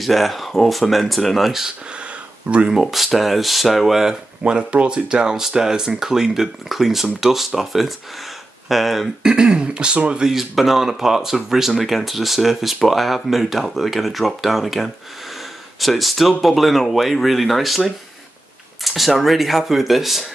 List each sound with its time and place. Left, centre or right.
0.0 s speech: centre
2.7 s speech: centre
4.4 s speech: right; by 9.1 s centre
9.2 s speech: centre
10.2 s speech: centre
18.9 s speech: centre